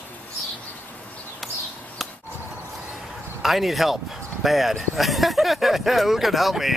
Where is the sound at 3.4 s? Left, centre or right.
Centre.